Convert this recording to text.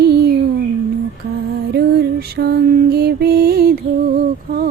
অন্য কারোর সঙ্গে বেঁধো।